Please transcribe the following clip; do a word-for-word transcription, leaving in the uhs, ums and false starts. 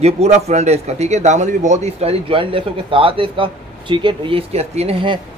ये पूरा फ्रंट है इसका, ठीक है। दामन भी बहुत ही स्टाइलिश जॉइंट लेसों के साथ है इसका, ठीक है। तो ये इसकी आस्तीनें हैं।